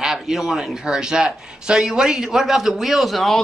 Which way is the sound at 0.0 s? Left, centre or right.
Centre.